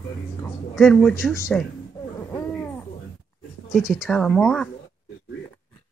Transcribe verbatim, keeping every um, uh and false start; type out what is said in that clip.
Then what'd you say? Did you tell him off?